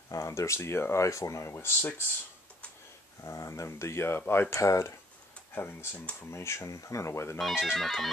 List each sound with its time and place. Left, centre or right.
0.1 s speech: left
3.3 s speech: left
5.5 s speech: left
7.5 s music: centre